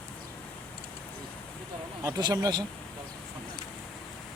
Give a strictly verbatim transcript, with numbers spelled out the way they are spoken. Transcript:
একটু সামনে আসেন।